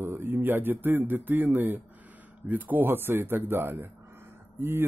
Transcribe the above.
ім'я дитини, від кого це і так далі. І